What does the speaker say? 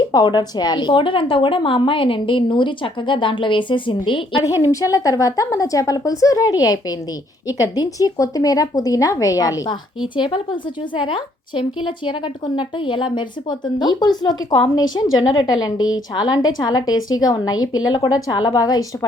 Powder చేయాలి. ఈ powder అంతా కూడా మా అమ్మాయేనండి నూరి చక్కగా దాంట్లో వేసేసింది. 15 నిమిషాల తర్వాత మన చేపల పులుసు రెడీ అయిపోయింది. ఇక దించి కొత్తిమీర పుదీనా వేయాలి. ఈ చేపల పులుసు చూసారా, చెంకీల చీర కట్టుకున్నట్టు ఎలా మెరిసిపోతుందో. ఈ పులుసులోకి కాంబినేషన్ జొన్న రొట్టెలండి. చాలా అంటే చాలా టేస్టీగా ఉన్నాయి. పిల్లలు కూడా చాలా బాగా ఇష్టపడతారు.